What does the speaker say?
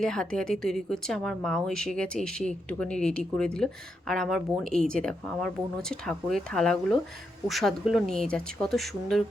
হাতে হাতে তৈরি করছে। আমার মাও এসে গেছে, এসে একটুখানি রেডি করে দিল। আর আমার বোন, এই যে দেখো, আমার বোন হচ্ছে ঠাকুরের থালাগুলো প্রসাদগুলো নিয়ে যাচ্ছে, কত সুন্দর।